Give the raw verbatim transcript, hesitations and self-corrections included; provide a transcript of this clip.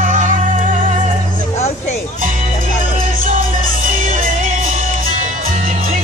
Ok, já falou.